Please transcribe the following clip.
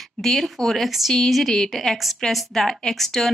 Therefore, exchange rate express the external.